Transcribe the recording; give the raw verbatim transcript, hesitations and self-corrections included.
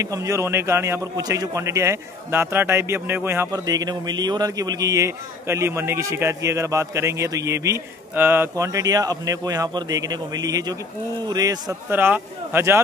कमजोर होने के कारण यहाँ पर कुछ एक जो क्वांटिटी है दांतरा टाइप भी अपने को यहाँ पर देखने को मिली और हल्की फुल्की ये कली मरने की शिकायत की अगर बात करेंगे तो ये भी क्वांटिटियाँ अपने को यहाँ पर देखने को मिली है, जो कि पूरे सत्रह हजार।